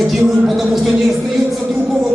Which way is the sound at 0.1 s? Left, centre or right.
Centre.